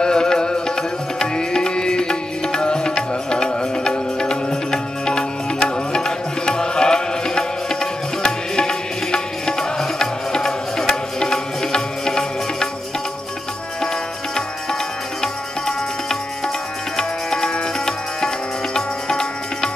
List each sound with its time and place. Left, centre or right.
0.0 s music: centre
16.9 s tabla: centre